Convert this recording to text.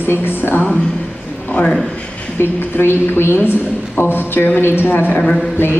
Six or big three queens of Germany to have ever played.